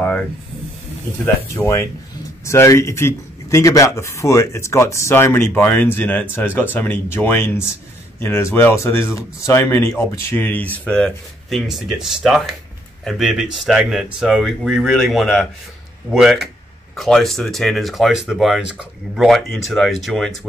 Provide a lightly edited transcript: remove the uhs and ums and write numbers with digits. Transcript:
Into that joint. So if you think about the foot, it's got so many bones in it, so it's got so many joins in it as well. So there's so many opportunities for things to get stuck and be a bit stagnant. So we really want to work close to the tendons, close to the bones, right into those joints.